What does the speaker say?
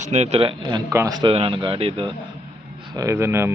ಸ್ನೇಹಿತರೆ, ಹೆಂಗೆ ಕಾಣಿಸ್ತಾ ಇದೆ ನನ್ನ ಗಾಡಿ ಇದು. ಸೊ ಇದನ್ನು.